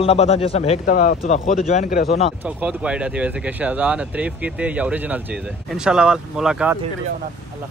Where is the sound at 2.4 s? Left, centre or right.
Centre.